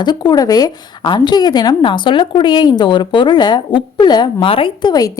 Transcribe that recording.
அது கூடவே அன்றைய தினம் நான் சொல்லக்கூடிய இந்த ஒரு பொருளை உப்புல மறைத்து வைத்து.